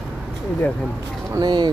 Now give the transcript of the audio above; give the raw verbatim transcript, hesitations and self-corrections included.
এই দেখেন অনেক।